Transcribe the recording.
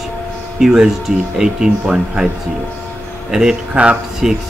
USD 18.50. Red cup 6.